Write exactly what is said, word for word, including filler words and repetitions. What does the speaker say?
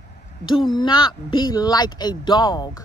Do not be like a dog.